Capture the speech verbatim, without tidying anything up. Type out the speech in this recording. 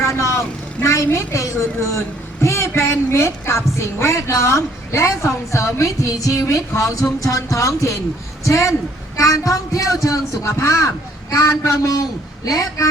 ระนองในมิติอื่น ๆ ที่เป็นมิตรกับสิ่งแวดล้อม และส่งเสริมวิถีชีวิตของชุมชนท้องถิ่น เช่น การท่องเที่ยวเชิงสุขภาพ การประมง และการ